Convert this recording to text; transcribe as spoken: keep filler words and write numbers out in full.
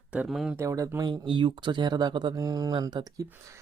तर मग तेवढ्यात मग युगचा चेहरा दाखवतात आणि म्हणतात की.